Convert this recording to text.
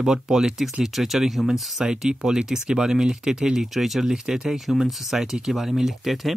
About politics, literature, human society. Politics के बारे में लिखते थे, लिटरेचर लिखते थे, ह्यूमन सोसाइटी के बारे में लिखते थे।